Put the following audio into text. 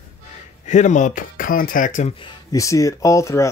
Hit him up, contact him. You see it all throughout.